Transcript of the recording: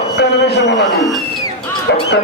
ఒక్క నిమిషం ఉన్నది. ఒక్క.